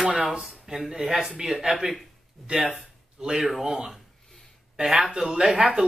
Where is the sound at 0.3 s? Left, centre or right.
Right.